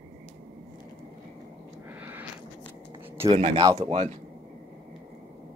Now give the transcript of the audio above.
Two in my mouth at once.